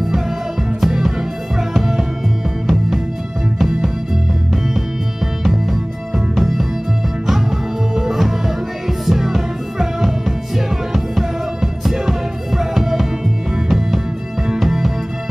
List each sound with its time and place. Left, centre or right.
0.1 s music: centre
7.9 s music: centre